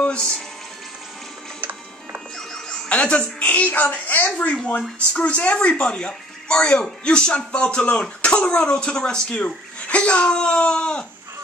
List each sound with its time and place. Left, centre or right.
2.9 s a woman's voice: centre